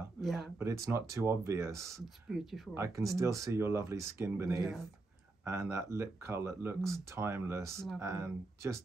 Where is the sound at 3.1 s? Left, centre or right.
Centre.